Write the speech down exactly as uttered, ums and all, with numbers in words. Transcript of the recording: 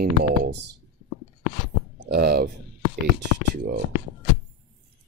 Moles of H two O.